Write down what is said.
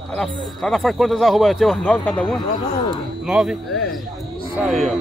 Tá na frente quantas arrobas? Tem umas 9 cada uma? 9 arroba. 9? É. Isso aí, ó.